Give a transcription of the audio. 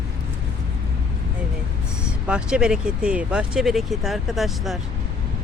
Evet. Bahçe bereketi. Bahçe bereketi arkadaşlar.